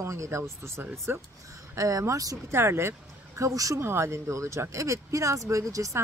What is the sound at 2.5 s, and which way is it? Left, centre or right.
Speech, right.